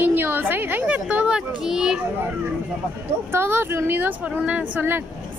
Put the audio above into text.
Niños, hay de todo aquí. Todos reunidos por una sola.